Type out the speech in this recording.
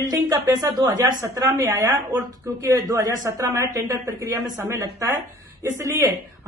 Building का पैसा 2017 में आया और क्योंकि 2017 में टेंडर प्रक्रिया में समय लगता है, इसलिए।